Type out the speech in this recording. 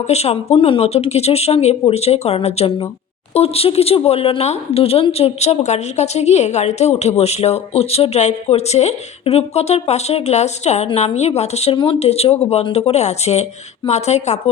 ওকে সম্পূর্ণ নতুন কিছুর সঙ্গে পরিচয় করানোর জন্য। উৎস কিছু বলল না। দুজন চুপচাপ গাড়ির কাছে গিয়ে গাড়িতে উঠে বসলো। উৎস ড্রাইভ করছে। রূপকথার পাশের গ্লাসটা নামিয়ে বাতাসের মধ্যে চোখ বন্ধ করে আছে। মাথায় কাপড়।